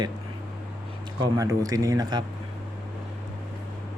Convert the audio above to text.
ก็มาดูที่นี้นะครับ